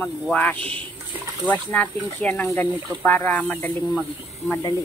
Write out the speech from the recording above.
Mag-wash. I-wash natin siya ng ganito para madali.